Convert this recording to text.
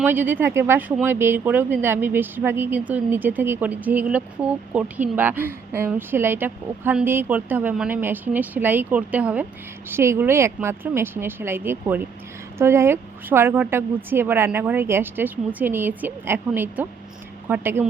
সময় যদি থাকে বা সময় বের করেও কিন্তু আমি বেশিরভাগই কিন্তু নিজে থেকে করি। যেগুলো খুব কঠিন বা সেলাইটা ওখান দিয়েই করতে হবে, মানে মেশিনের সেলাই করতে হবে, সেইগুলোই একমাত্র মেশিনের সেলাই দিয়ে করি। তো যাই হোক, শোয়ার ঘরটা গুছিয়ে এবার রান্নাঘরের গ্যাস ট্যাস মুছে নিয়েছি। এখন এই তো ঘরটাকে।